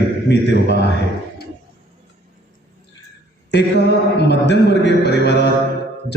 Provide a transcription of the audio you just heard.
मी इथे उभा आहे. एका मध्यमवर्गीय परिवारात.